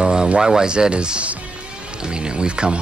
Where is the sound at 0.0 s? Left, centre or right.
Centre.